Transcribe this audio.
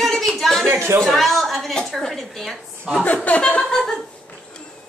Going to be done in the style of an interpretive dance. Awesome.